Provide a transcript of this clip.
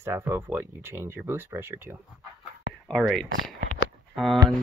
Off of what you change your boost pressure to. All right, on